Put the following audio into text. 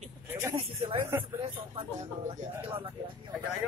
Tapi di sisi lain sih sebenarnya sopan ya kalau laki-laki lawan laki-laki. Laki-laki.